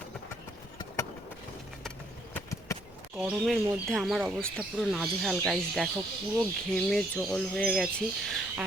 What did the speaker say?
গরমের মধ্যে আমার অবস্থা পুরো নাজেহাল গাইস, দেখো পুরো ঘেমে জল হয়ে গেছি। আর